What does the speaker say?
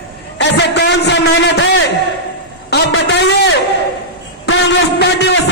ऐसा कौन सा मेहनत है, आप बताइए। कांग्रेस पार्टी।